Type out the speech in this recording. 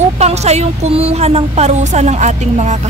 Upang siya yung kumuha ng parusa ng ating mga